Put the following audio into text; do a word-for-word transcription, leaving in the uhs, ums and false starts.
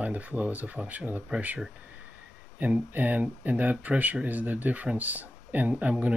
The flow as a function of the pressure, and and and that pressure is the difference. And I'm gonna